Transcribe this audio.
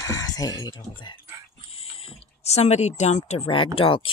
They ate all that. Somebody dumped a ragdoll